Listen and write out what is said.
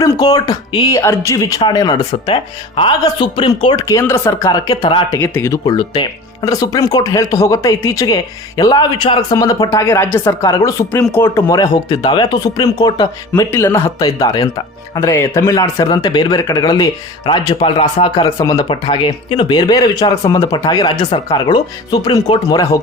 Court ಈ ಅರ್ಜಿ ವಿಚಾರಣೆ ನಡೆಸುತ್ತೆ. ಆಗ ಸುಪ್ರೀಂ ಕೋರ್ಟ್ ಕೇಂದ್ರ ಸರ್ಕಾರಕ್ಕೆ ತರಾಟೆಗೆ ತೆಗೆದುಕೊಳ್ಳುತ್ತೆ. ಅಂದ್ರೆ ಸುಪ್ರೀಂ ಕೋರ್ಟ್ ಹೇಳ್ತಾ ಹೋಗುತ್ತೆ, ಇತ್ತೀಚೆಗೆ ಎಲ್ಲಾ ವಿಚಾರಕ್ಕೆ ಸಂಬಂಧಪಟ್ಟ ಹಾಗೆ ರಾಜ್ಯ ಸರ್ಕಾರಗಳು ಸುಪ್ರೀಂ ಕೋರ್ಟ್ ಮೊರೆ ಹೋಗ್ತಿದ್ದಾವೆ ಅಥವಾ ಸುಪ್ರೀಂ ಕೋರ್ಟ್ ಮೆಟ್ಟಿಲನ್ನು ಹತ್ತಾ ಇದ್ದಾರೆ ಅಂತ. ಅಂದ್ರೆ ತಮಿಳುನಾಡು ಸೇರಿದಂತೆ ಬೇರೆ ಬೇರೆ ಕಡೆಗಳಲ್ಲಿ ರಾಜ್ಯಪಾಲರ ಅಸಹಕಾರಕ್ಕೆ ಸಂಬಂಧಪಟ್ಟ ಹಾಗೆ, ಇನ್ನು ಬೇರೆ ಬೇರೆ ವಿಚಾರಕ್ಕೆ ಸಂಬಂಧಪಟ್ಟ ಹಾಗೆ ರಾಜ್ಯ ಸರ್ಕಾರಗಳು ಸುಪ್ರೀಂ ಕೋರ್ಟ್ ಮೊರೆ.